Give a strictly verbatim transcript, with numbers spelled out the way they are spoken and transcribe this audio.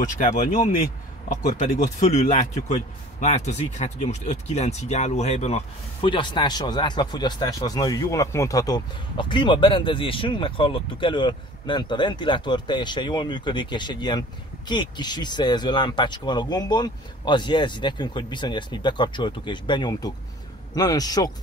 Gombocskával nyomni, akkor pedig ott fölül látjuk, hogy változik, hát ugye most öt kilenc így álló helyben a fogyasztása, az átlagfogyasztása az nagyon jónak mondható. A klíma berendezésünk, meg hallottuk elől, ment a ventilátor, teljesen jól működik, és egy ilyen kék kis visszajelző lámpácska van a gombon, az jelzi nekünk, hogy bizony ezt mi bekapcsoltuk és benyomtuk. Nagyon sok.